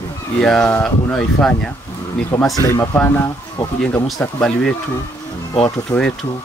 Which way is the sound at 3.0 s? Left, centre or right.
Left.